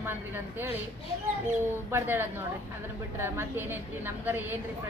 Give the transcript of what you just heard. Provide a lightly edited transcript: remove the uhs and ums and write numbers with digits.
ಅಂತೇಳಿ ಬಡ್ದಾಡೋದು ನೋಡ್ರಿ. ಅದನ್ನ ಬಿಟ್ರೆ ಮತ್ತೆ ಏನೈತ್ರಿ ನಮ್ಗಾರ? ಏನ್ರಿ?